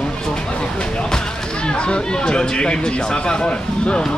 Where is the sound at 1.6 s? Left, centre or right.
Left.